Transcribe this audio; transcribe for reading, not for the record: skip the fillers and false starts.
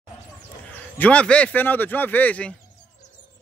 De uma vez, Fernando, de uma vez, hein?